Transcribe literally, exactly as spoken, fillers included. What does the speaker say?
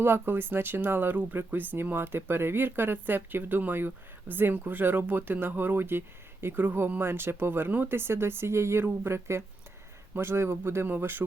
Була колись починала рубрику знімати "Перевірка рецептів". Думаю, взимку вже роботи на городі і кругом менше, повернутися до цієї рубрики. Можливо, будемо вишукувати.